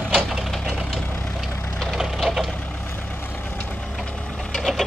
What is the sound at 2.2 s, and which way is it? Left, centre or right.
Vehicle, centre.